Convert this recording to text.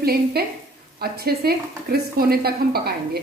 Flame पे अच्छे से क्रिस्प होने तक हम पकाएंगे।